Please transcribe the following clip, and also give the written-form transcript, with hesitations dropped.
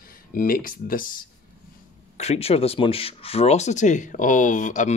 makes this creature, this monstrosity of a